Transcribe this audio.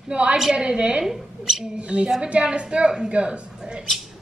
No, I get it in and shove it down his throat and goes.